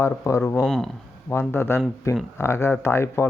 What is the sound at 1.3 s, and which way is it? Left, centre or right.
Speech, left.